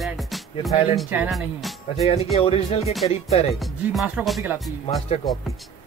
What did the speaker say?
ये Thailand, China नहीं है। अच्छा, यानी कि ओरिजिनल के करीब तर है। जी, मास्टर कॉपी कहलाती है। Master copy.